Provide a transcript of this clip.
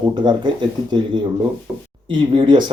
കൂട്ടുകാർക്ക് എത്തിച്ചേരുകയുള്ളൂ. ഈ വീഡിയോ.